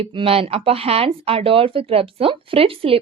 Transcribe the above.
Lipman. അപ്പൊ Hans Adolf ക്രെബ്സും Fritz.